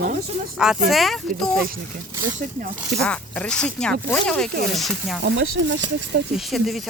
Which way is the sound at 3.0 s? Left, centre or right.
Centre.